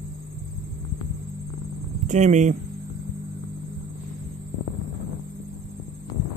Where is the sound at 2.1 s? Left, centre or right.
Right.